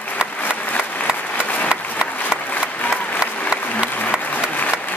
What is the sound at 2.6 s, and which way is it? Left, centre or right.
Applause, left.